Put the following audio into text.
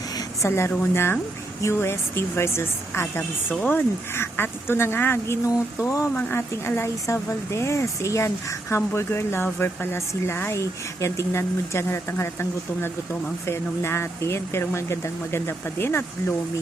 Sa laro ng UST versus Adamson. At ito na nga, ginutom ang ating Alyssa Valdez. Ayan, hamburger lover pala sila eh. Ayan, tingnan mo dyan, halatang halatang gutom na gutom ang phenom natin. Pero magandang maganda pa din at blooming.